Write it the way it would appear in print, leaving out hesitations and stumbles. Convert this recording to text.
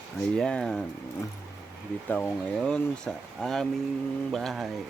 Ayan. Dito ako ngayon sa aming bahay.